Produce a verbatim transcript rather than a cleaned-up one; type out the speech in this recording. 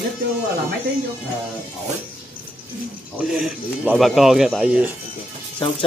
Chú là mấy tiếng chú? À, ổi. Ổi Lỗi bà con nha, tại vì.